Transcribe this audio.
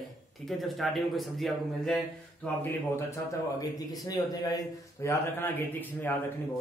ठीक है, जब स्टार्टिंग में कोई सब्जी आपको मिल जाए तो आपके लिए बहुत अच्छा होता है। वो अगेती किस्में होते हैं गाइस, तो याद रखना अगेती किस्में याद रखनी बहुत।